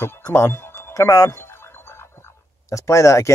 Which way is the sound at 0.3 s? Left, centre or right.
Left.